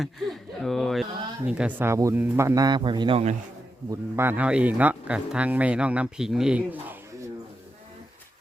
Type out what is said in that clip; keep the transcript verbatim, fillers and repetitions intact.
โอ้ยนี่ก็สาวบุญบ้านนาพ่อพี่น้องเลยบุญบ้านเฮาเองเนาะกับทางแม่น้องน้ำพิงนี่เอง